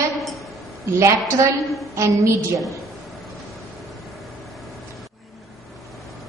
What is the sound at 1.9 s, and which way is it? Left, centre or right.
Speech, right.